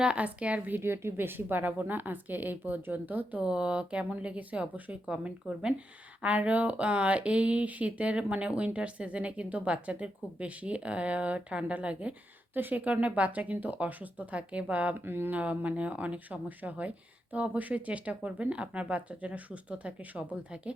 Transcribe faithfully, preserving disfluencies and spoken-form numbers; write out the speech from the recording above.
আজকে আর ভিডিওটি বেশি বাড়াবো না, আজকে এই পর্যন্ত। তো কেমন লেগেছে অবশ্যই কমেন্ট করবেন। আর এই শীতের মানে উইন্টার সিজনে কিন্তু বাচ্চাদের খুব বেশি ঠান্ডা লাগে, তো সে কারণে বাচ্চা কিন্তু অসুস্থ থাকে বা মানে অনেক সমস্যা হয়। তো অবশ্যই চেষ্টা করবেন আপনার বাচ্চা যেন সুস্থ থাকে, সবল থাকে।